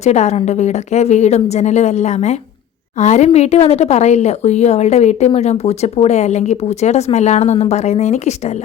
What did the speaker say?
തുടച്ചിടാറുണ്ട് വീടൊക്കെ, വീടും ജനലും എല്ലാമേ. ആരും വീട്ടിൽ വന്നിട്ട് പറയില്ല, ഉയ്യോ അവളുടെ വീട്ടിൽ മുഴുവൻ പൂച്ചപ്പൂടെ അല്ലെങ്കിൽ പൂച്ചയുടെ സ്മെല്ലാണെന്നൊന്നും പറയുന്നത് എനിക്കിഷ്ടമല്ല.